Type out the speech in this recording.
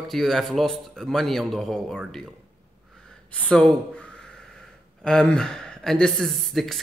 You have lost money on the whole ordeal. So, and this is the